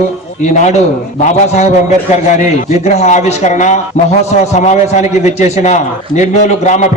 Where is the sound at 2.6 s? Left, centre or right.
Left.